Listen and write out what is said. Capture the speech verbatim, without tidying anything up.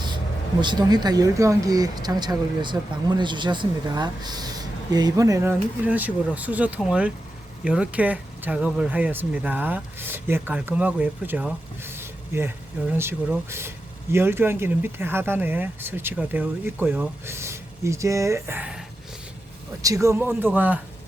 무시동 히터 열교환기 장착을 위해서 방문해 주셨습니다. 예, 이번에는 이런 식으로 수조통을 이렇게 작업을 하였습니다. 예, 깔끔하고 예쁘죠. 예, 이런 식으로 열교환기는 밑에 하단에 설치가 되어 있고요. 이제 지금 온도가